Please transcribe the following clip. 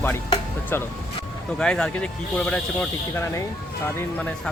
বাড়ি। তো চলো। তো গাইজ, আজকে যে কী করে বেড়াচ্ছে কোনো ঠিক ঠিকানা নেই। সারাদিন মানে।